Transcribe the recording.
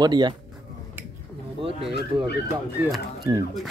Bớt đi anh. Bớt để vừa cái chậu kia. Ừ.